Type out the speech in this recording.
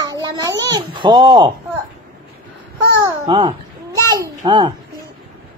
Lam alif. Kha. Kha. Ha. Dal. Ha.